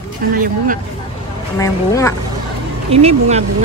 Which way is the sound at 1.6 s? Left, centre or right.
Centre.